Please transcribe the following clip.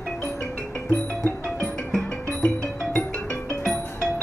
(no speech)